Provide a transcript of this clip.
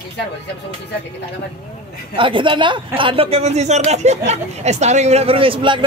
Cesar, wala siya sa Cesar, kita naman. Ah, kita na? Adok kay Cesar na. Starring mo na pero may vlog na.